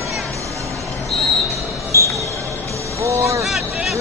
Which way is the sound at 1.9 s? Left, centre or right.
Left.